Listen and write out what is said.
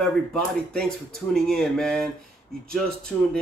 Everybody, thanks for tuning in, man. You just tuned